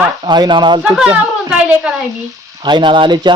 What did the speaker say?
आई नाना आले ते चहा. सगळं आवरून जायले का नाही मी? आई नाना आले चहा.